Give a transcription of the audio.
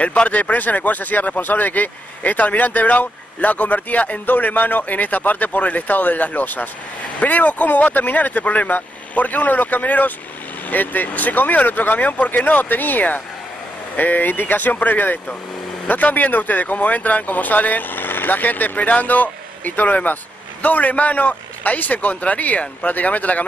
El parte de prensa en el cual se hacía responsable de que esta Almirante Brown la convertía en doble mano en esta parte por el estado de las losas. Veremos cómo va a terminar este problema, porque uno de los camioneros se comió el otro camión porque no tenía indicación previa de esto. Lo están viendo ustedes, cómo entran, cómo salen, la gente esperando y todo lo demás. Doble mano, ahí se encontrarían prácticamente la camioneta.